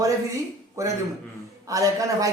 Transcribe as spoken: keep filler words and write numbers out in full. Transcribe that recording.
Free করে দিব। আর এখানে।